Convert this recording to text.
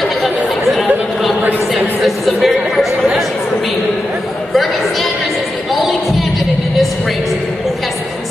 The other things that I love about Bernie Sanders, this is a very personal issue for me. Bernie Sanders is the only candidate in this race who has